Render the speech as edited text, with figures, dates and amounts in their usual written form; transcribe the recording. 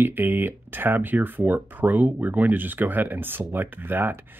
A tab here for Pro. We're going to just go ahead and select that.